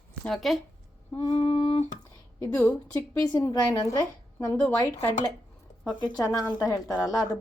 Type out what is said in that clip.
Okay, ಇದು ಚಿಕ್ piece ಇನ್ brain, ಅಂದರೆ ನಮ್ಮದು ವೈಟ್ ಕಡಲೆ. ಓಕೆ, ಚನಾ ಅಂತ ಹೇಳ್ತಾರಲ್ಲ ಅದು.